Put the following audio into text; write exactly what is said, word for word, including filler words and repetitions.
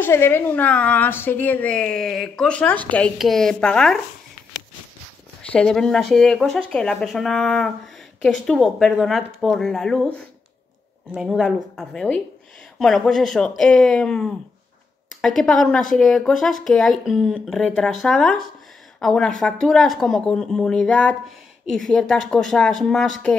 Se deben una serie de cosas que hay que pagar. Se deben una serie de cosas que la persona que estuvo, perdonad por la luz, menuda luz hace hoy. Bueno, pues eso, eh, hay que pagar una serie de cosas que hay mm, retrasadas, algunas facturas como comunidad y ciertas cosas más que